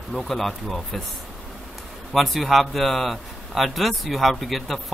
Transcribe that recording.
local RTO office. Once you have the address, you have to get the